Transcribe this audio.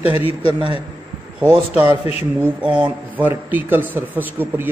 तहरीर करना है। How starfish move on vertical surface के ऊपर ये।